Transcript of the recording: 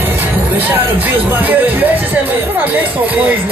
We shout out Bills by the way. PHSM, gonna make some noise.